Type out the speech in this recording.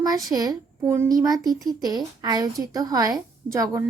মাসের পূর্ণিমা তিথিতে আয়োজিত হয় জগন্নাথ।